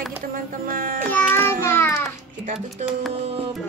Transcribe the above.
Lagi teman-teman. Ya. Kita tutup.